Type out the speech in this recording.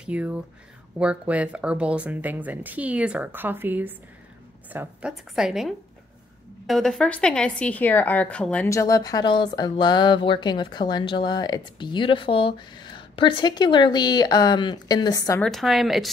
You work with herbals and things in teas or coffees. So that's exciting. So the first thing I see here are calendula petals. I love working with calendula. It's beautiful, particularly in the summertime. It's